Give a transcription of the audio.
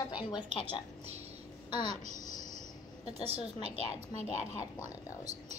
And with ketchup. But this was my dad's. My dad had one of those.